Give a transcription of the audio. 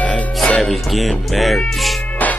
Savage getting married.